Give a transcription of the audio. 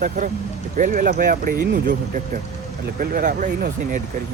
ખરો કે પહેલ વહેલા ભાઈ આપણે એનું જોવું ટ્રેક્ટર, એટલે પહેલ વહેલા આપણે એનો સીન એડ કરીએ.